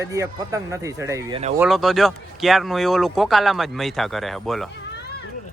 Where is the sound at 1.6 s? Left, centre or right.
Centre.